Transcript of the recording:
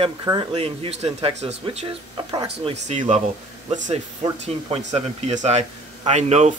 I'm currently in Houston, Texas, which is approximately sea level. Let's say 14.7 PSI. I know